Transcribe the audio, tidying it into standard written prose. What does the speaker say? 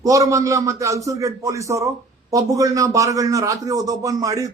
ಕೋರಮಂಗಲ ಮತ್ತೆ ಅಲ್ಸೂರ್ ಗೇಟ್ ಪೊಲೀಸರು ಪಬ್ಗಳನ್ನ, ಬಾರ್ಗಳನ್ನ ರಾತ್ರಿ ಹೊತ್ತು ಓಪನ್ ಮಾಡಿ.